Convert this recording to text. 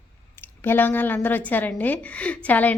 పిలవంగానే అందరూ వచ్చారండి. చాలా.